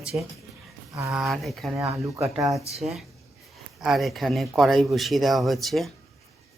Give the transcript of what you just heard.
আছে, আর এখানে আলু কাটা আছে, আর এখানে কড়াই বসিয়ে দেওয়া হয়েছে।